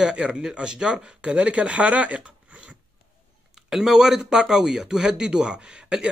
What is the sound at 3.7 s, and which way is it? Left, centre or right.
Speech, centre.